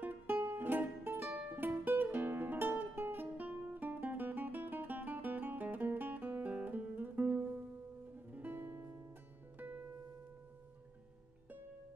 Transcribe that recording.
(no speech)